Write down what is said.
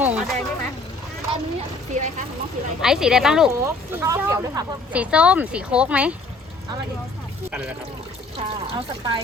แดงได้ไหม สีอะไรคะของน้องสีอะไร ไอซ์สีอะไรบ้างลูก แล้วก็เอาเขียวด้วยค่ะเพิ่ม สีส้ม สีโค้กไหม เอาอะไรอีก อะไรนะครับ เอาสไป